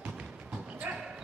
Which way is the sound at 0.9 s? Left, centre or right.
Right.